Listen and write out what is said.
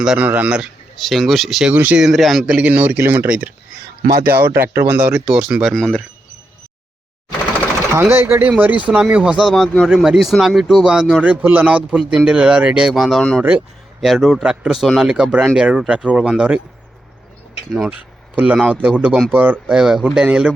ಅಂದಾರ ನೋಡ್ರಿ ಅನ್ನಾರ. ಶೇಗುನ್ಶಿದಿಂದ ರೀ ಅಂಕಲ್ಗೆ 100 ಕಿಲೋಮೀಟ್ರ್ ಐತ್ರಿ. ಮತ್ತು ಯಾವ ಟ್ರ್ಯಾಕ್ಟರ್ ಬಂದಾವ್ರಿ, ತೋರ್ಸ್ನ ಬರ್ರಿ ಮುಂದೆ. ಹಂಗೆ ಈ ಕಡೆ ಮರಿ ಸುನಾಮಿ ಹೊಸದು ಬಂತ್ ನೋಡ್ರಿ. ಮರಿ ಸುನಾಮಿ 2 ಬಂದ್ ನೋಡ್ರಿ. ಫುಲ್ ಅನಾಹುತ, ಫುಲ್ ತಿಂಡಿ ಎಲ್ಲ ರೆಡಿಯಾಗಿ ಬಂದವ ನೋಡ್ರಿ. ಎರಡು ಟ್ರ್ಯಾಕ್ಟರ್ ಸೋನಾಲಿಕಾ ಬ್ರ್ಯಾಂಡ್ ಎರಡು ಟ್ರ್ಯಾಕ್ಟರ್ಗಳು ಬಂದವ್ರಿ ನೋಡ್ರಿ. ಫುಲ್ ಅನಾಹುತ, ಹುಡ್ ಬಂಪರ್, ಹುಡ್ ಏನಿಲ್ಲ.